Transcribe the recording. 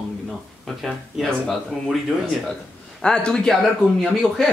No. Okay. Yeah. No hace falta. Well, what are you doing here? No hace falta. Ah, tuve que hablar con mi amigo Jeff.